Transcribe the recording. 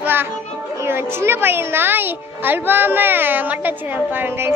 வா, இவன் சின்ன பையன் தான், அழுவாம மொட்டை வச்சுருக்கான் பாருங்க.